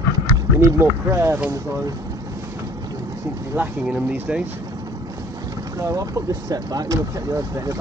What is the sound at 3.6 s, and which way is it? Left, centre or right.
Speech, centre.